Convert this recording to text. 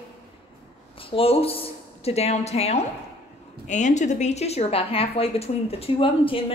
Close to downtown and to the beaches. You're about halfway between the two of them, 10